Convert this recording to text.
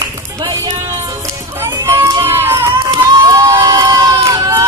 भैया।